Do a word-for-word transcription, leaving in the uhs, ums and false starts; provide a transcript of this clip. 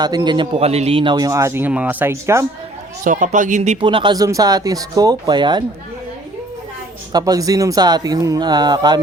Atin, ganyan po kalilinaw yung ating mga side cam. So kapag hindi po naka-zoom sa ating scope, ayan. Kapag zoom sa ating uh, camera,